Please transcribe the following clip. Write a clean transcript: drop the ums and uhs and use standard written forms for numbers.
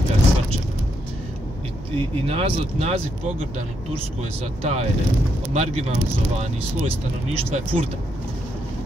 Svačega. I naziv pogrdan u Turskoj za taj marginalizovani sloj stanovništva je Furda.